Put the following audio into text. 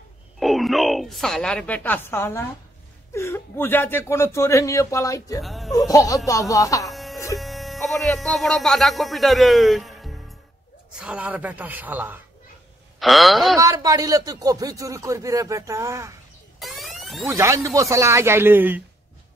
শালার বেটা শালা, বুঝাচ্ছে কোন চোরে নিয়ে পালাইছে। ও বাবা, আমার এত বড় বাঁধাকপিটা রে। শালার বেটা শালা, আমার বাড়িলে তুই কফি চুরি করবি রে বেটা, বুঝাই দিব শালা আজ আইলে।